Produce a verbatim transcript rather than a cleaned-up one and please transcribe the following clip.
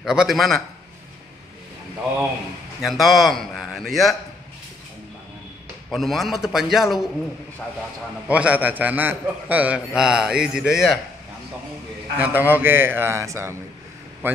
Bapak di mana? Nyantong. Nyantong. Nah, ini ya. Panumangan mah teu Panjalu. Saat acana. Oh, saat acana. Heeh. Nah, ieu hiji deui ya. Nyantong oge. Nyantong oge. Ah, sami.